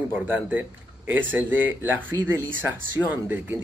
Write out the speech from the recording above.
Importante es el de la fidelización del cliente.